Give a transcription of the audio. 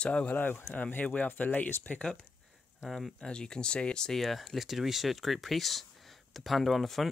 So, hello, here we have the latest pickup. As you can see, it's the Lyfted Research Group piece, the panda on the front.